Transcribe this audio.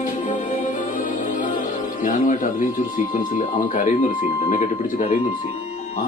ഞാനുമായിട്ട് അഭിനയിച്ചൊരു സീക്വൻസിൽ അവൻ കരയുന്നൊരു സീനുണ്ട്, എന്നെ കെട്ടിപ്പിടിച്ച് കരയുന്നൊരു സീൻ. ആ.